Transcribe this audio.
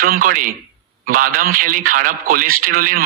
করে। বাদাম খেলে খারাপ কোলেস্টেরলের।